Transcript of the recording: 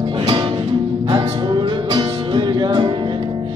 ამ ცხოვრებას ვერ გავიგე.